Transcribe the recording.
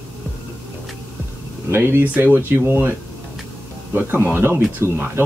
Ladies, say what you want, but come on, don't be too much.